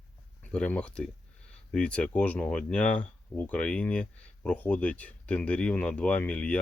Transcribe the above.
Перемогти. Дивіться, кожного дня в Україні проходить тендерів на 2 мільярди.